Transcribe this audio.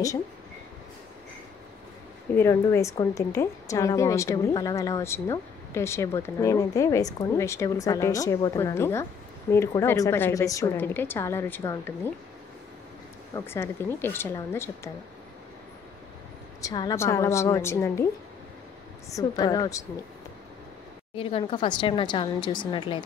ఇవి రెండు వేసుకొని తింటే చాలా బాగుంటుంది. వెజిటేబుల్ పలావ్ ఎలా వచ్చిందో టేస్ట్ చేయబోతున్నాను. నేనైతే వేసుకొని వెజిటేబుల్ పలావ్ టేస్ట్ చేయబోతున్నాను. మీరు కూడా ఒకసారి ట్రై చేసి చూడండి. తింటే చాలా రుచిగా ఉంటుంది. ఒకసారి తిని టేస్ట్ ఎలా ఉందో చెప్తాను. చాలా బాగా వచ్చిందండి, సూపర్గా వచ్చింది. మీరు కనుక ఫస్ట్ టైం నా ఛానల్ చూస్తున్నట్లయితే.